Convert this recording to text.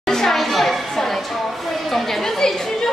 下一放在一起，中间。